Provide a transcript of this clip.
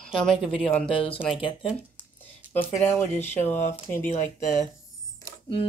I'll make a video on those when I get them. But for now, we'll just show off maybe like the